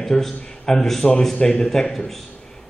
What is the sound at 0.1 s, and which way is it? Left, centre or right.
Speech, centre.